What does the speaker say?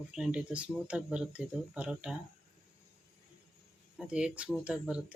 Friend, ಇದು ಸ್ಮೂತಾಗಿ ಬರುತ್ತೆ ಇದು ಪರೋಟ. ಅದು ಹೇಗೆ ಸ್ಮೂತಾಗಿ ಬರುತ್ತೆ.